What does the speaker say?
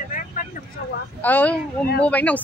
Bán bánh đồng xu hả? Ừ, mua bánh đồng.